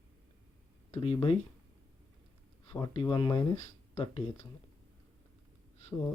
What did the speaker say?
3 by 41 minus 30 అవుతుంది. So.